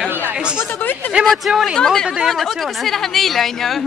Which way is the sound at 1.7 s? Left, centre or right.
Centre.